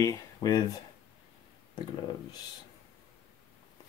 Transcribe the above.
With the gloves.